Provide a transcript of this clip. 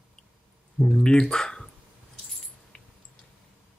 Big.